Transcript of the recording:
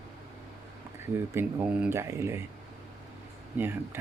คือเป็นองค์ใหญ่เลย เนี่ยครับ